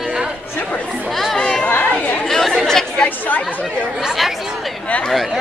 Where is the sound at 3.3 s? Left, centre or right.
Left.